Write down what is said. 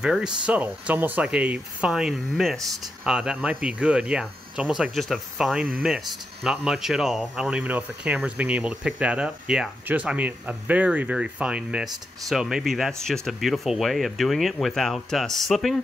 Very subtle. It's almost like a fine mist. That might be good, yeah. It's almost like just a fine mist. Not much at all. I don't even know if the camera's being able to pick that up. Yeah, just, I mean, a very, very fine mist. So maybe that's just a beautiful way of doing it without slipping.